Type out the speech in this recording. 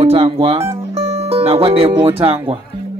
Mũtangwa, nakwa nĩ Mũtangwa.